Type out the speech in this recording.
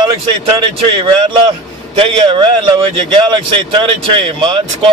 Galaxy 33, Rattler. Take your Rattler with your Galaxy 33, Mod Squad.